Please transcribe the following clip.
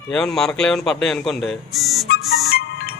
ఏమైనా మరకలు ఏమైనా పడ్డాయి అనుకోండి.